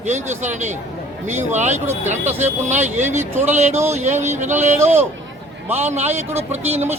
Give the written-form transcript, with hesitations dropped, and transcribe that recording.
ఏం చేస్తారని. మీ నాయకుడు గంట సేపు ఉన్నా ఏమీ చూడలేడు, ఏమీ వినలేడు. మా నాయకుడు ప్రతి నిమిషం.